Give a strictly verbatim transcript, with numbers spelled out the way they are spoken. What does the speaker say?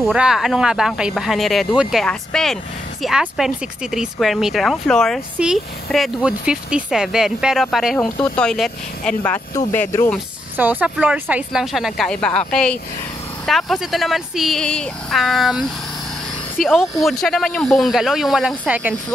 Ano nga ba ang kaibahan ni Redwood kay Aspen? Si Aspen, sixty-three square meter ang floor, si Redwood fifty-seven. Pero parehong two toilet and bath, two bedrooms. So, sa floor size lang siya nagkaiba, okay? Tapos ito naman si, um, si Oakwood, siya naman yung bungalow, yung walang second floor.